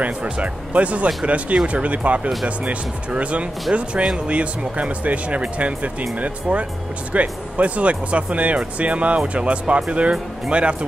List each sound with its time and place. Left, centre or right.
0.0 s speech: right